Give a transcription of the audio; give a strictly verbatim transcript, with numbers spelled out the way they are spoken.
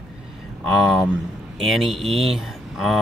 Um, Annie E.